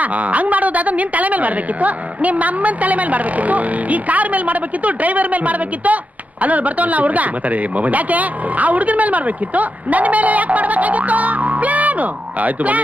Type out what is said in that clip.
ಹಂಗ್ ಮಾಡೋದಾದ್ರೆ ನಿನ್ ತಲೆ ಮೇಲೆ ಮಾಡ್ಬೇಕಿತ್ತು, ನಿಮ್ಮ ಅಮ್ಮನ್ ತಲೆ ಮೇಲೆ ಮಾಡ್ಬೇಕಿತ್ತು, ಈ ಕಾರ್ ಮೇಲೆ ಮಾಡ್ಬೇಕಿತ್ತು, ಡ್ರೈವರ್ ಮೇಲೆ ಮಾಡ್ಬೇಕಿತ್ತು. ಅಲ್ಲ ಬರ್ತಾವಲ್ಲ ಹುಡುಗ, ಯಾಕೆ ಆ ಹುಡುಗನ ಮೇಲೆ ಮಾಡ್ಬೇಕಿತ್ತು, ನನ್ನ ಮೇಲೆ ಯಾಕೆ ಮಾಡ್ಬೇಕಾಗಿತ್ತು? ಪ್ಲಾನು. ಆಯ್ತು.